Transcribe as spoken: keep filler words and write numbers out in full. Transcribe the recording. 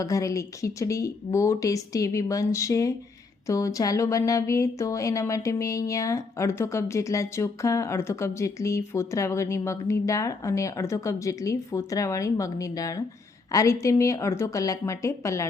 વઘારેલી ખીચડી બહુ ટેસ્ટી એવી બનશે. તો ચાલો બનાવીએ. તો એના માટે મેં અહીંયા અડધો કપ જેટલા ચોખા, અડધો કપ જેટલી ફોતરા વગરની મગની દાળ અને અડધો કપ જેટલી ફોતરાવાળી મગની દાળ આ રીતે મેં અડધો કલાક માટે પલાળી.